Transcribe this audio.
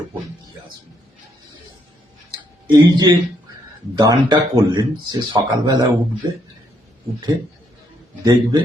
উপর দিয়ে আসুন। এই যে দানটা করলেন, সে সকালবেলা উঠবে, উঠে দেখবে।